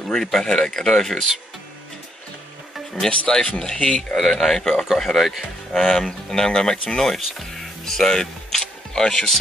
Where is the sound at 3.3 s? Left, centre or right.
Centre.